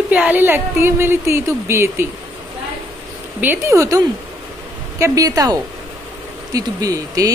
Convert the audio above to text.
प्यारी लगती है मेरी तीतू बेटी। बेटी हो तुम क्या बेटा हो? तीतू बेटे।